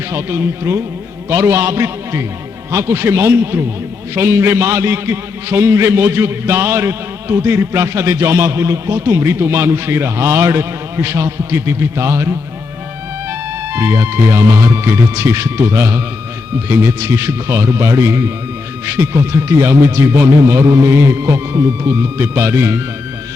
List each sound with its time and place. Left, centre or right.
0.1 s a man's voice: right
13.7 s a man's voice: right